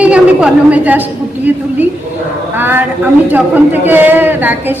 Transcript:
আমি কলমে জাস্ট ফুটিয়ে তুলি। আর আমি যখন থেকে রাকেশ